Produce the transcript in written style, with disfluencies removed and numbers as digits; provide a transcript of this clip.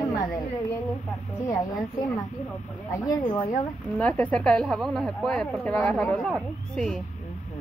Sí, ahí encima. Allí digo yo. No, es que cerca del jabón no se puede porque va a agarrar olor. Sí.